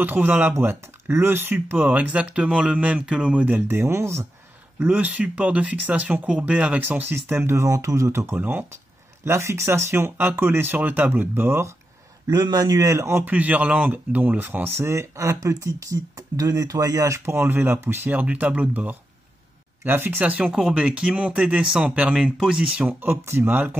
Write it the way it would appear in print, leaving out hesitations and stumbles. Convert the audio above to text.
On retrouve dans la boîte le support exactement le même que le modèle D11, le support de fixation courbé avec son système de ventouse autocollante, la fixation à coller sur le tableau de bord, le manuel en plusieurs langues dont le français, un petit kit de nettoyage pour enlever la poussière du tableau de bord. La fixation courbée qui monte et descend permet une position optimale.